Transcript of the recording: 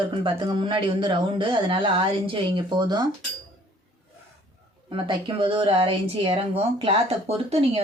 இருக்குன்னு பார்த்துங்க. முன்னாடி வந்து ரவுண்டு, அதனால 6 இன்ச்சு வைங்க போதும். நம்ம தைக்கும்போது ஒரு அரை இன்ச்சு இறங்கும். கிளாத்தை பொறுத்து நீங்கள்.